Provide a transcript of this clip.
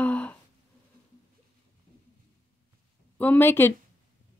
We'll make it.